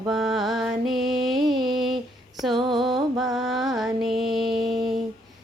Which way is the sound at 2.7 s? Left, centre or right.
Centre.